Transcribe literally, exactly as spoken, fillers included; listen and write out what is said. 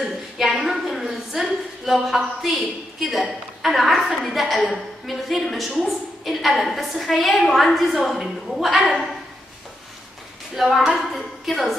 يعني ممكن من الظل لو حطيت كده أنا عارفه ان ده قلم من غير ما أشوف القلم، بس خياله عندي ظاهر ان هو قلم. لو عملت كده.